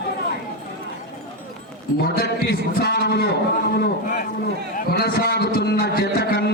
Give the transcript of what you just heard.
మొదటి స్థానంలో కొనసాగుతున్న జత కన్నా.